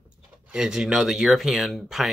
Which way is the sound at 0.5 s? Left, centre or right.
Centre.